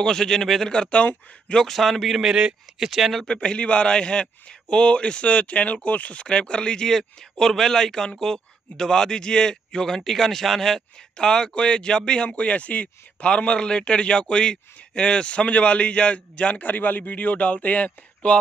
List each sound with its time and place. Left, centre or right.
0.0 s speech: centre
0.7 s a man's voice: left
1.6 s a man's voice: centre
2.2 s speech: centre
2.9 s a man's voice: centre
3.3 s a man's voice: left